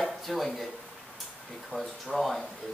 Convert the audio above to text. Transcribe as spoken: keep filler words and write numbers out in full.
Doing it because drawing is.